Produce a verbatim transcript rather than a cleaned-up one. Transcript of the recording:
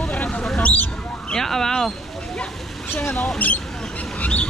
Ja, wel. Ja, zeg het al.